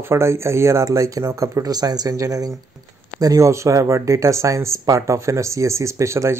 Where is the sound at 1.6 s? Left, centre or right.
Right.